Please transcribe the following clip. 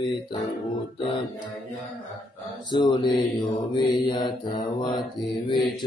Taṃ udanāya attā suriyo viya dhāvati.